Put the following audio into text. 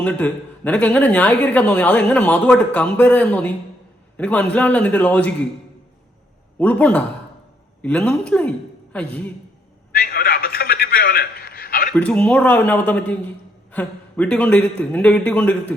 വന്നിട്ട് നിനക്ക് എങ്ങനെ ന്യായീകരിക്കാൻ തോന്നി? അതെങ്ങനെ മധുവായിട്ട് കമ്പയർ ചെയ്യാൻ തോന്നി? എനിക്ക് മനസ്സിലാവില്ല നിന്റെ ലോജിക്ക്. ഉളുപ്പുണ്ടാ? ഇല്ലെന്ന് മനസ്സിലായി. അയ്യേ, ഒരു അബദ്ധം പറ്റിപ്പോയി അവന്. പിടിച്ച് ഉമ്മോടാ അവന് അബദ്ധം പറ്റിയെങ്കിൽ വീട്ടിൽ കൊണ്ടിരുത്ത്, നിന്റെ വീട്ടിൽ കൊണ്ടിരുത്ത്.